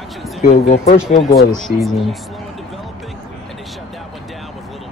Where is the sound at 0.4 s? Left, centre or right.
Left.